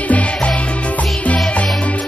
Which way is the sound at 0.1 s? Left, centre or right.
Left.